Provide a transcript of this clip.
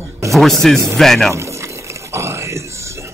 Versus Venom. Eyes.